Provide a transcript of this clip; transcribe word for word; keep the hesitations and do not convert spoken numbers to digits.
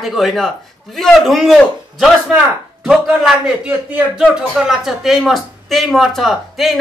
होइन। त्यो ढुङ्गो जसमा ठोक्कर लाग्ने त्यो त्यो जो ठोक्कर लाग्छ त्यही मस त्यही मर्छ, त्यही।